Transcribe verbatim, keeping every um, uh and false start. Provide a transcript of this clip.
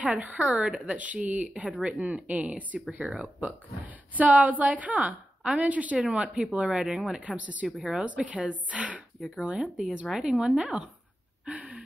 Had heard that she had written a superhero book. So I was like, huh, I'm interested in what people are writing when it comes to superheroes because your girl Anthy is writing one now.